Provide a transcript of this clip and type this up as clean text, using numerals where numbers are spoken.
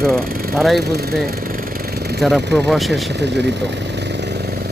তারাই বুঝবে যারা প্রবাসের সাথে জড়িত।